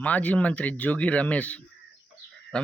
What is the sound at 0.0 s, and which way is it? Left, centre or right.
Speech, left.